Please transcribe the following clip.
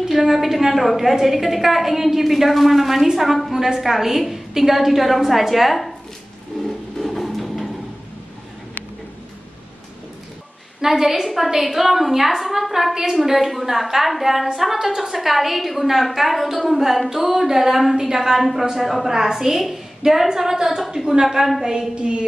Dilengkapi dengan roda, jadi ketika ingin dipindah kemana-mana ini sangat mudah sekali, tinggal didorong saja. Nah, jadi seperti itu lambungnya, sangat praktis, mudah digunakan, dan sangat cocok sekali digunakan untuk membantu dalam tindakan proses operasi, dan sangat cocok digunakan baik di